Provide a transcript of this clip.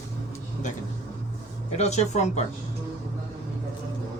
দেখেন, এটা হচ্ছে ফ্রন্ট পার্ট।